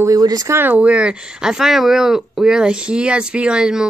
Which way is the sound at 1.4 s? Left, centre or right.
Centre.